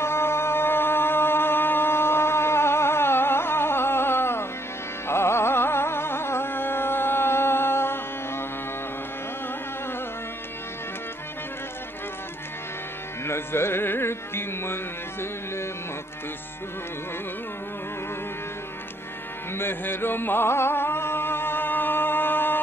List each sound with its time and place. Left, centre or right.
0.0 s music: left
13.2 s music: left
19.5 s music: left